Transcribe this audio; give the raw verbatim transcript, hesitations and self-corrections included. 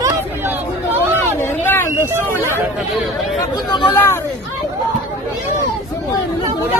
Facundo Volare, Hernando, sola! Facundo Volare!